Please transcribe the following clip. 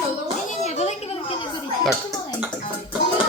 Ні-ні-ні, великі-великі не беріть. Так. Маленькі.